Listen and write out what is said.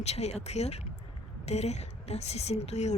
Çay akıyor. Dere. Ben sesini duyuyorum.